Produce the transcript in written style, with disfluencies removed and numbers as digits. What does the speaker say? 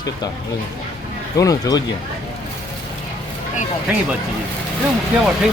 맛있겠다. 이거는 저거지. 팽이버섯이지. 그냥 뭐 그야말로.